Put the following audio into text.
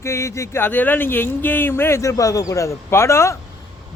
ஈஜிக்கு அதையெல்லாம் நீங்கள் எங்கேயுமே எதிர்பார்க்கக்கூடாது. படம்.